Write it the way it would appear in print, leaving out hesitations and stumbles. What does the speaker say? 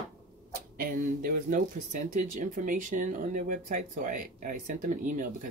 And there was no percentage information on their website, so I sent them an email because